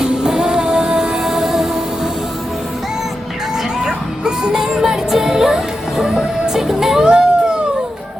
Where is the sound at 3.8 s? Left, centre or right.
Centre.